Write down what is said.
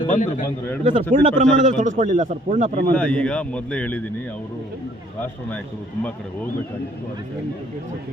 ಬಂದ್ರು ಬಂದ್ರು ಎರಡು ಇಲ್ಲ ಸರ್, ಪೂರ್ಣ ಪ್ರಮಾಣದಲ್ಲಿ ತೊಡಸ್ಕೊಳ್ಳಿಲ್ಲ ಸರ್, ಪೂರ್ಣ ಪ್ರಮಾಣ. ಇಲ್ಲ, ಈಗ ಮೊದಲೇ ಹೇಳಿದ್ದೀನಿ, ಅವರು ರಾಷ್ಟ್ರ ನಾಯಕರು ತುಂಬ ಕಡೆ ಹೋಗಬೇಕಾಗಿತ್ತು, ಅದಕ್ಕಾಗಿ.